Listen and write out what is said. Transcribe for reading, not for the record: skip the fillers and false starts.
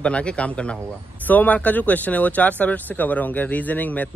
बना के काम करना होगा। 100 मार्क का जो क्वेश्चन है वो 4 सब्जेक्ट से कवर होंगे, रीजनिंग,